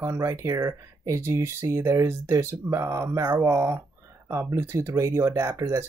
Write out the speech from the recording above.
Right here, as you see, there's Marware Bluetooth radio adapter that's